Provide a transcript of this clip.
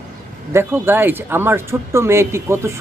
দেখো গাইজ, আমার ছোট্ট মেয়েটি কত।